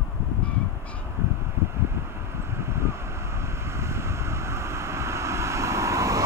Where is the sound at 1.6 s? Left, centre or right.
Right.